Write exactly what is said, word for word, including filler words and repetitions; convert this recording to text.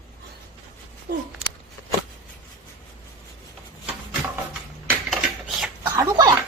가루가 약.